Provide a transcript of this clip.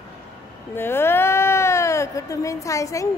Nữa, kuv tus me ntxhais xeeb.